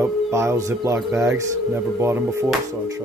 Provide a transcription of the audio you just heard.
Bio Ziploc bags. Never bought them before, so I'll try.